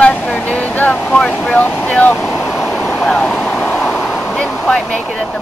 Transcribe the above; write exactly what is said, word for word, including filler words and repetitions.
Buster news, of course, real still. Well, didn't quite make it at the